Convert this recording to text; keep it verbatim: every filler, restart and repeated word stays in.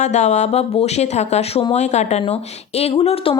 দাওয়া বা বসে থাকা, সময় কাটানো, এগুলোর তোমার।